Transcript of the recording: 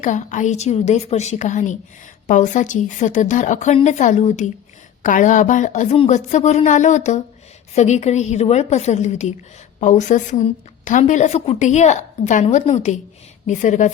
का आईची हृदयस्पर्शी कहाणी. पावसाची सततधार अखंड चालू होती. काळं आभाळ अजून गच्च भरून आलं होतं. सगळीकडे हिरवळ पसरली होती. पाऊस असून थांबेल असं कुठेही जाणवत नव्हते. निसर्गाचं.